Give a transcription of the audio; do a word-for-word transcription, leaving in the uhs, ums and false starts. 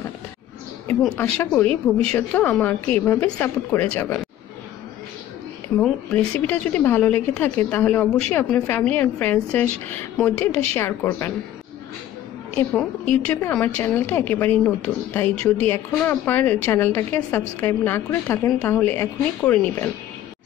এবং আশা করি ভবিষ্যতেও আমাকে এভাবে সাপোর্ট করে যাবেন। এবং রেসিপিটা যদি ভালো লেগে থাকে তাহলে অবশ্যই আপনার ফ্যামিলি অ্যান্ড ফ্রেন্ডসের মধ্যে এটা শেয়ার করবেন। এবং ইউটিউবে আমার চ্যানেলটা একেবারেই নতুন, তাই যদি এখনও আপনার চ্যানেলটাকে সাবস্ক্রাইব না করে থাকেন তাহলে এখনই করে নেবেন।